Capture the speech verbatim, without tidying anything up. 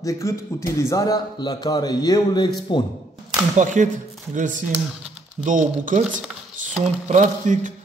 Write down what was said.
Decât utilizarea la care eu le expun. În pachet găsim două bucăți, sunt practic.